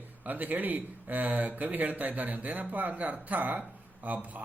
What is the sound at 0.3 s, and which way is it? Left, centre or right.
Speech, right.